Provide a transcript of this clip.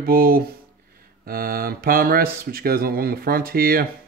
Palm rest, which goes along the front here.